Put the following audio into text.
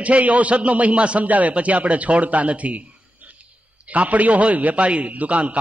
છે એ ઔષધનો મહિમા સમજાવે, પછી આપણે છોડતા નથી. કાપડીઓ હોય વેપારી દુકાન.